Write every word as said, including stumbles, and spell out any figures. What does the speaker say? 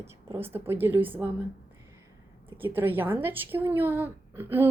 Просто поділюсь з вами. Такі трояндочки у нього.